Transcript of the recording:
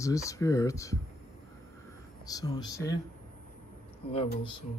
It's weird. So see, level, so.